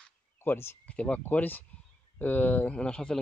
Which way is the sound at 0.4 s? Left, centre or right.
Left.